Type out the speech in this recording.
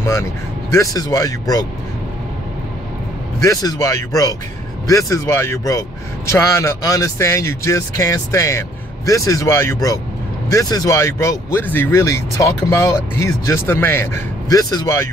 Money. This is why you broke. This is why you broke. This is why you broke. Trying to understand you just can't stand. This is why you broke. This is why you broke. What is he really talking about? He's just a man. This is why you